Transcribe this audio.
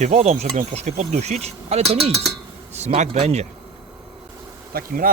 Wodą, żeby ją troszkę poddusić, ale to nic. Smak będzie. W takim razie.